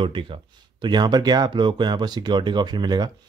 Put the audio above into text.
का। तो यहाँ पर क्या आप लोगों को यहाँ पर सिक्योरिटी का ऑप्शन मिलेगा।